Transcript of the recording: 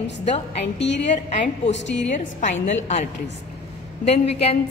The anterior and posterior spinal arteries. Then we can